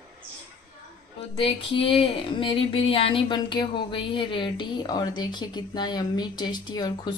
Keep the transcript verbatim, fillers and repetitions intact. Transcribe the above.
तो देखिए मेरी बिरयानी बनके हो गई है रेडी और देखिए कितना यम्मी टेस्टी और खुश।